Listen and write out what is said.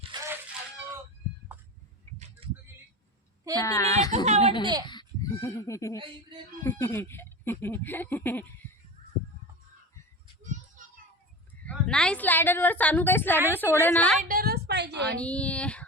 हे तिला एकच आवडते. नाही, स्लायडरवर सानू काही स्लायडर सोडे ना. स्लायडरच पाहिजे. आणि.